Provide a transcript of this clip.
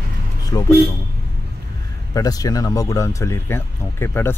Slow பண்ணிக்கோங்க. பெடஸ்ட்ரியனை நம்பக்கூடாதுன்னு சொல்லியிருக்கேன். Okay,